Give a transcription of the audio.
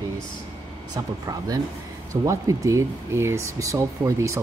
This sample problem. So what we did is we solved for the